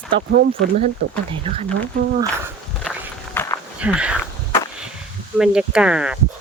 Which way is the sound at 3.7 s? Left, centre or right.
Centre.